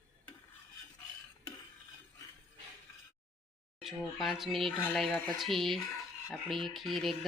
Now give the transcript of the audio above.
જો 5 મિનિટ હલાવ્યા પછી આપણી ખીર એકદમ.